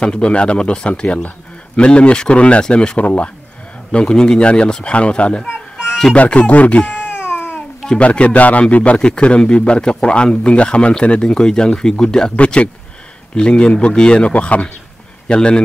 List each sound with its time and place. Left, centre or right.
0.0 s speech: centre
3.0 s speech: left
7.2 s a sound: left
8.0 s speech: left